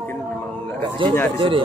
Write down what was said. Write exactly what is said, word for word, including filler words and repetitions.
Mungkin memang nggak rezekinya di situ.